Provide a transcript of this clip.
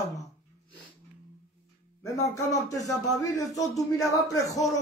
Ma. Me man kamav te zabavinen, so duminava pre choro.